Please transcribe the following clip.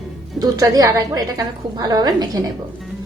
দুধটা দিয়ে আর একবার এটাকে আমি খুব ভালোভাবে মেখে নেব।